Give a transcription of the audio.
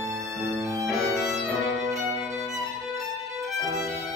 (no speech)